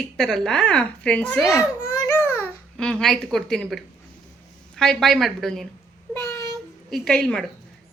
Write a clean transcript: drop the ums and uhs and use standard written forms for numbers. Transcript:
ಸಿಗ್ತಾರಲ್ಲ friends. ಹ್ಞೂ, ಆಯಿತು, ಕೊಡ್ತೀನಿ ಬಿಡು. ಹಾಯ್ ಬಾಯ್ ಮಾಡಿಬಿಡು ನೀನು. ಈ ಕೈಲಿ ಮಾಡು.